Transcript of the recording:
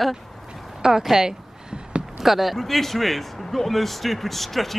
Okay. Got it. But the issue is, we've got one of those stupid stretchy